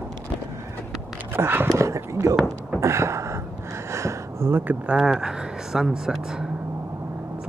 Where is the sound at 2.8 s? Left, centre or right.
Right.